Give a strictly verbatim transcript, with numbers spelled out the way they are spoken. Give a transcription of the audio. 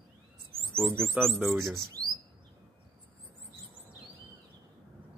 O foguinho tá doido.